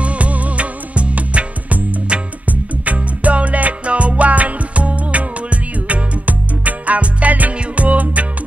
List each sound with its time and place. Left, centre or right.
0.0 s music: right